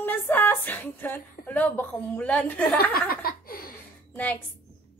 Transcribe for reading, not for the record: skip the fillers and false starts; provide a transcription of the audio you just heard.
Nasasaktan. Wala, baka mulan. Next.